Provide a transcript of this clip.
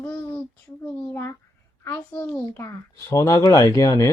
죽으리라 하시니라. 선악을 알게 하는.